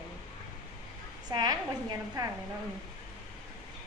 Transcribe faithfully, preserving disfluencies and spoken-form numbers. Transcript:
สางบ่เฮียนำทางเลยเนาะ.